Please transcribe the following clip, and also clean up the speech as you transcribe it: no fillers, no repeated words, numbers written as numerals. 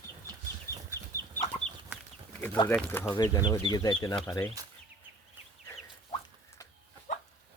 এগুলো দেখতে হবে যেন ওদিকে যাইতে না পারে।